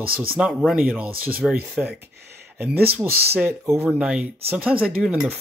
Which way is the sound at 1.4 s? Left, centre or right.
Centre.